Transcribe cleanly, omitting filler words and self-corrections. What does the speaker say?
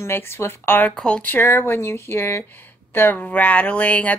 Mixed with our culture when you hear the rattling. I